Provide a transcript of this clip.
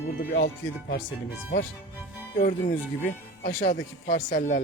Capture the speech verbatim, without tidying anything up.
Burada bir altı yedi parselimiz var. Gördüğünüz gibi aşağıdaki parseller.